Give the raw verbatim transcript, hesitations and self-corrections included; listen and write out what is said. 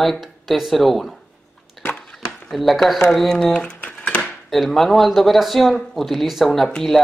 T cero uno. En la caja viene el manual de operación, utiliza una pila.